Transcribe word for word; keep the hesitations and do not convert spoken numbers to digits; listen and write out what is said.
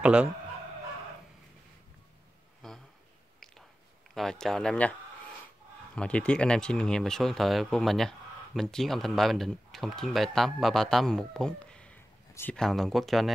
Lớn. Rồi chào anh em nha. Mọi chi tiết anh em xin liên hệ vào số điện thoại của mình nha. Minh Chiến Âm Thanh Bãi Bình Định không chín bảy tám ba ba tám một bốn, ship hàng toàn quốc cho anh em.